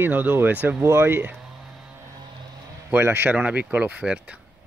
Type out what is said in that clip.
Dove se vuoi puoi lasciare una piccola offerta.